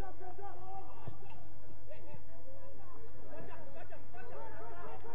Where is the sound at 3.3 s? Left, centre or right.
Centre.